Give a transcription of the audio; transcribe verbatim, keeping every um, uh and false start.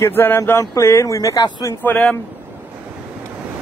Kids and them done playing. We make a swing for them.